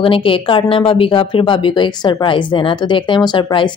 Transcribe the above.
ने केक काटना है भाभी का, फिर भाभी को एक सरप्राइज़ देना है। तो देखते हैं वो सरप्राइज़।